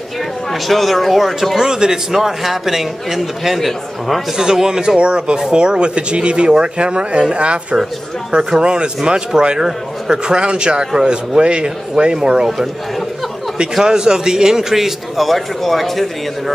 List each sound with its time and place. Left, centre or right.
0.5 s speech: centre
1.7 s a man's voice: centre
4.4 s a man's voice: centre
13.8 s a man's voice: centre